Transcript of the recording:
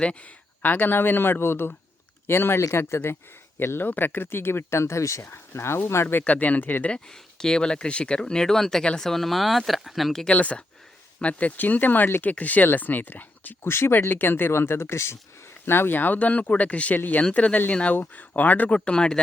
ಆಗ ನಾವೇನು ಮಾಡ್ಬೋದು? ಏನು ಮಾಡಲಿಕ್ಕೆ ಆಗ್ತದೆ? ಎಲ್ಲವೂ ಪ್ರಕೃತಿಗೆ ಬಿಟ್ಟಂಥ ವಿಷಯ. ನಾವು ಮಾಡಬೇಕಾದ್ದು ಏನಂತ ಹೇಳಿದರೆ, ಕೇವಲ ಕೃಷಿಕರು ನೆಡುವಂಥ ಕೆಲಸವನ್ನು ಮಾತ್ರ ನಮಗೆ ಕೆಲಸ. ಮತ್ತು ಚಿಂತೆ ಮಾಡಲಿಕ್ಕೆ ಕೃಷಿ ಅಲ್ಲ ಸ್ನೇಹಿತರೆ, ಖುಷಿ ಪಡಲಿಕ್ಕೆ ಅಂತ ಇರುವಂಥದ್ದು ಕೃಷಿ. ನಾವು ಯಾವುದನ್ನು ಕೂಡ ಕೃಷಿಯಲ್ಲಿ ಯಂತ್ರದಲ್ಲಿ ನಾವು ಆರ್ಡ್ರ್ ಕೊಟ್ಟು ಮಾಡಿದ.